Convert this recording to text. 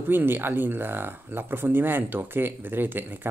Quindi all'approfondimento che vedrete nel canale.